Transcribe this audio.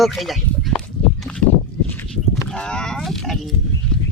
ખાઈ જાય. આ તારી.